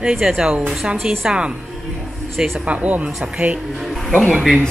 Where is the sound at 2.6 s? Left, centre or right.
Right.